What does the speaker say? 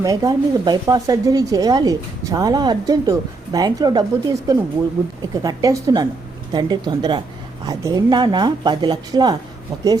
మేఘాల మీద bypass surgery చేయాలి, చాలా అర్జెంటు. బ్యాంక్లో డబ్బు తీసుకుని ఇక కట్టేస్తున్నాను. తండ్రి తొందర. అదేం నాన్న 10 లక్షల ఒకే?